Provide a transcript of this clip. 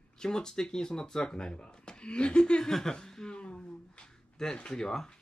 気持ち的にそんな辛くないのかな。で、次は？